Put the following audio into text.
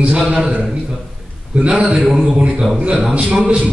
근사한 나라들 아닙니까? 그 나라들이 오는 거 보니까 우리가 방심한 것이.